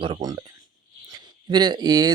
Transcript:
ഇവർക്കുണ്ട്. ഇവർ.